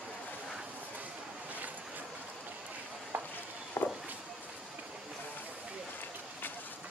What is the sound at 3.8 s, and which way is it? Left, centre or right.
Walk, left.